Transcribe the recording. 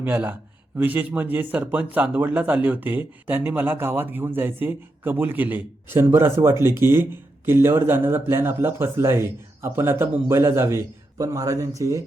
मिळाला. विशेष म्हणजे सरपंच चांदवडलाच आले होते. त्यांनी मला गावात घेऊन जायचे कबूल केले. क्षणभर असे वाटले की किल्ल्यावर जाण्याचा प्लॅन आपला फसला आहे, आपण आता मुंबईला जावे. पण महाराजांचे.